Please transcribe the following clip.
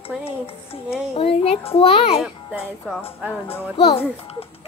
Place. Yay. Like what? Yep, that is all. I don't know what this is.